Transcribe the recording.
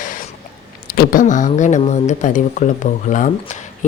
இப்போ வாங்க நம்ம வந்து பதிவுக்குள்ளே போகலாம்.